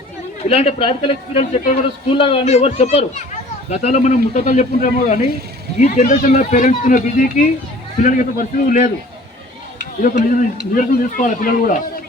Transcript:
ఇలాంటి practical experience ఎక్కడ కూడా స్కూల్లో కానీ ఎవరు చెప్పరు. గతంలో మనం ముత్తాతలు చెప్పుకుంటామో కానీ ఈ జనరేషన్లో పేరెంట్స్ ఉన్న బిజీకి పిల్లలకి యొక్క పరిస్థితి లేదు. ఇది ఒక నిదర్శనం తీసుకోవాలి పిల్లలు కూడా.